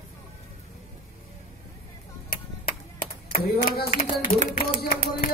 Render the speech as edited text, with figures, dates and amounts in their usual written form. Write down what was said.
Terima kasih dan beri aplaus yang meriah.